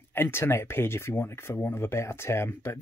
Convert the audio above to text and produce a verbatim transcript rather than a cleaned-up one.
internet page, if you want, for want of a better term. But